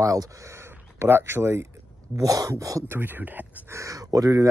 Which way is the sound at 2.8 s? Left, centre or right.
Right.